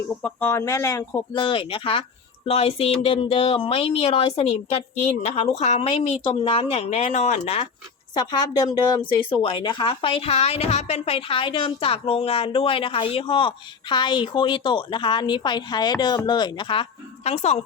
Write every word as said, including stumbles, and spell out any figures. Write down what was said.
อุปกรณ์แม่แรงครบเลยนะคะ รอยซีลเดิมๆ ไม่มีรอยสนิมกัดกินนะคะ ลูกค้าไม่มีจมน้ำอย่างแน่นอนนะ สภาพเดิมๆ สวยๆ นะคะ ไฟท้ายนะคะ เป็นไฟท้ายเดิมจากโรงงานด้วยนะคะ ยี่ห้อไทยโคอิโตะนะคะอันนี้ไฟท้ายเดิมเลยนะคะ ทั้งสอง